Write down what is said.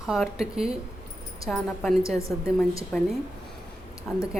హార్ట్కి చాలా పని చేస్తుంది, మంచి పని. అందుకే.